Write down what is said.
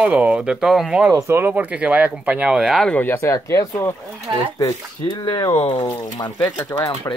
De todos modos, solo porque que vaya acompañado de algo, ya sea queso, chile o manteca que vayan freír.